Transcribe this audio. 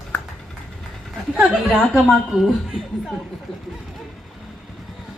మీ రాక మాకు.